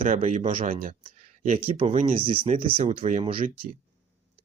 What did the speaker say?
Потреби і бажання, які повинні здійснитися у твоєму житті.